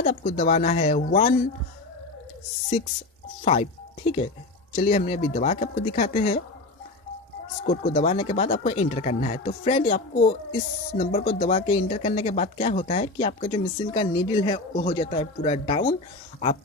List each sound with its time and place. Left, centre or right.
0.0 s speech: left
2.8 s speech: left
4.7 s speech: left
7.6 s speech: left